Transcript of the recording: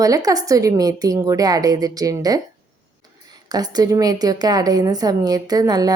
അതുപോലെ കസ്തൂരി മേത്തിയും കൂടി ആഡ് ചെയ്തിട്ടുണ്ട്. കസ്തൂരി മേത്തിയൊക്കെ ആഡ് ചെയ്യുന്ന സമയത്ത് നല്ല